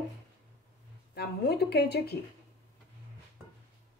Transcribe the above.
Tá muito quente aqui.